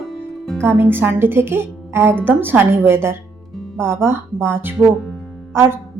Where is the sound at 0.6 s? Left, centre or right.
Right.